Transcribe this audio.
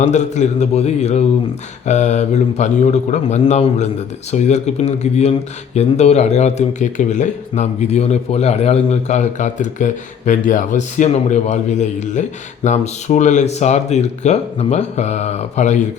வனாந்தரத்தில் இருந்தபோது இரவு விழும் பனியோடு கூட மன்னாவும் விழுந்தது. ஸோ இதற்கு பின்னர் கிதியோன் எந்த ஒரு அடையாளத்தையும் கேட்கவில்லை. நாம் கிதியோனை போல அடையாளங்களுக்காக காத்திருக்க வேண்டிய அவசியம் நம்முடைய வாழ்விலே இல்லை. நாம் சூழலை சார்ந்து இருக்க நம்ம பழகி இருக்க.